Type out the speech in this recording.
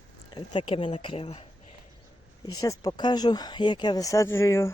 Такими накрила. І зараз покажу, як я висаджую.